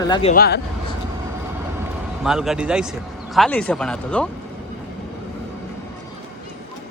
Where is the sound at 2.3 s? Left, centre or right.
Centre.